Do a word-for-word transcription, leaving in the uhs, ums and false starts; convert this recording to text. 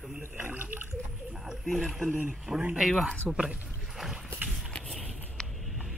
അയ്യോ, സൂപ്പറായി.